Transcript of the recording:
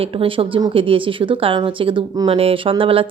একটুখানি সবজি মুখে দিয়েছি শুধু, কারণ হচ্ছে কি মানে সন্ধ্যাবেলা।